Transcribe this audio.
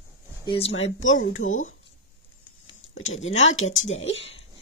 Is my Boruto, which I did not get today.